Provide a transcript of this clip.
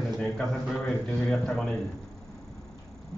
Tenían que hacer pruebas y el tío quería estar con ella.